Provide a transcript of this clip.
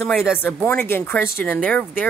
Somebody that's a born-again Christian and they're